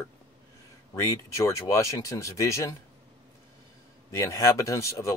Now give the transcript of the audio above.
Read George Washington's vision. The inhabitants of the